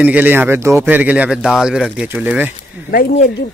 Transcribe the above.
इनके लिए यहाँ पे दोपहर के लिए यहाँ पे दाल भी रख दी है चूल्हे में। भाई।